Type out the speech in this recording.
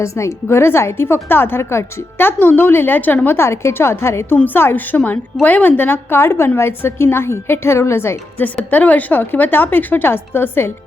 नाही. गरज आहे ती फक्त आधार कार्डची. त्यात नोंदवलेल्या जन्मतारखेच्या आधारे तुमचं आयुष्यमान वयवंदना कार्ड बनवायचं की नाही हे ठरवलं जाईल. जर 70 वर्ष किंवा त्यापेक्षा जास्त असेल.